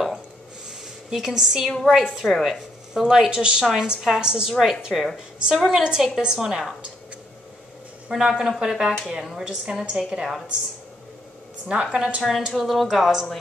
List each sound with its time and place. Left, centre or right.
0.7 s a sound: centre
1.8 s a woman's voice: centre
8.1 s a woman's voice: centre
11.6 s a woman's voice: centre
12.2 s a woman's voice: centre